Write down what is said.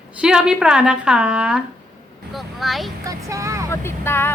เชื่อพี่ปลานะคะ กดไลค์ กดแชร์ กดติดตาม